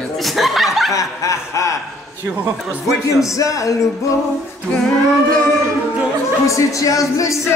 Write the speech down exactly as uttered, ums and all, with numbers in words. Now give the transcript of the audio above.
Чего? Выпьем за любовь, пусть сейчас блестят.